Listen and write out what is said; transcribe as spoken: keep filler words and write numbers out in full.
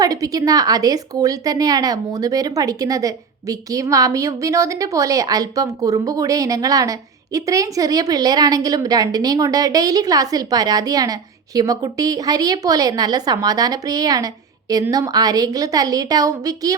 പഠിപ്പിക്കുന്ന അതേ സ്കൂളിൽ തന്നെയാണ് മൂന്നുപേരും പഠിക്കുന്നത്. വിക്കിയും വാമിയും വിനോദിന്റെ പോലെ അല്പം കുറുമ്പ് കൂടിയ ഇനങ്ങളാണ്. ഇത്രയും ചെറിയ പിള്ളേരാണെങ്കിലും രണ്ടിനെയും കൊണ്ട് ഡെയിലി ക്ലാസ്സിൽ പരാതിയാണ്. ഹിമക്കുട്ടി ഹരിയെപ്പോലെ നല്ല സമാധാനപ്രിയയാണ്. എന്നും ആരെങ്കിലും തല്ലിയിട്ടാവും വിക്കിയും.